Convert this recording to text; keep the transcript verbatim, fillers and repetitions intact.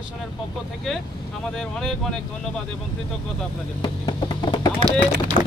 পক্ষ থেকে আমাদের অনেক অনেক ধন্যবাদ এবং কৃতজ্ঞতা আপনাদের প্রতি। আমাদের।